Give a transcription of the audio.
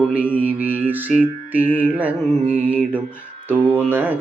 വീശിത്തിളങ്ങിടും തോന്ന.